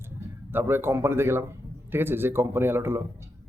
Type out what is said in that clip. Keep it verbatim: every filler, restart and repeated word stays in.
তারপরে কোম্পানিতে গেলাম, ঠিক আছে, যে কোম্পানি a lot হলো।